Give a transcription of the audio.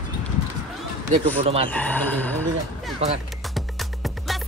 एक फोटो मार। पकड़।